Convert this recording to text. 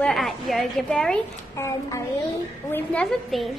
We're at Yogurberry and we've never been